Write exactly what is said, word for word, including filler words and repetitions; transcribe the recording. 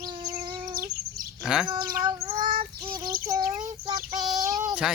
ฮะ นมเราก็กินเชอรี่สเปน ใช่